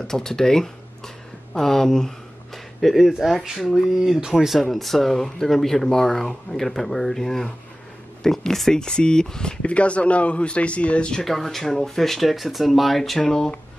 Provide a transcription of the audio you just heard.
Until today. It is actually the 27th, so they're gonna be here tomorrow. I get a pet bird, yeah. Thank you, Stacey. If you guys don't know who Stacey is, check out her channel, Fishsticks. It's in my channel.